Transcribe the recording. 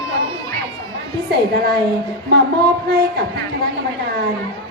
พิเศษอะไรมามอบให้กับท่านคณะกรรมการ